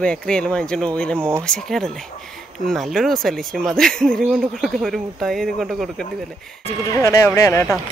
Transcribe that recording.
ബേക്കറിയെല്ലാം വാങ്ങിച്ചുകൊണ്ട് പോയില്ലേ, മോശക്കേടല്ലേ. നല്ലൊരു ദിവസമല്ലേ, ഇച്ചിരി മധുരം എന്തെങ്കിലും കൊണ്ട് കൊടുക്കാം, ഒരു മുട്ടായി കൊണ്ട് കൊടുക്കേണ്ടതല്ലേ. കുട്ടിയുടെ കട അവിടെയാണ് കേട്ടോ.